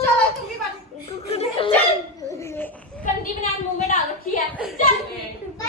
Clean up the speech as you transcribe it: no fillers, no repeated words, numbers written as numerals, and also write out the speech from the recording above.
चल, तुम भी बन। चल, गंदी बनियान मुंह में डाल रखी है, चल।